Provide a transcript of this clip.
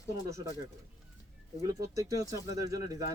1500 টাকা করে। এগুলো প্রত্যেকটা হচ্ছে আপনাদের জন্য ডিজাইন।